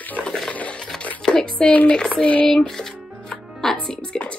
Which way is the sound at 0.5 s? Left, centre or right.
Left.